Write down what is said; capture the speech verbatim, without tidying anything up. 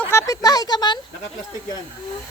Kapitbahay ka man? Naka-plastic yan.